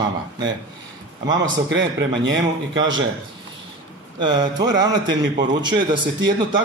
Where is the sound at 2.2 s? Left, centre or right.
Right.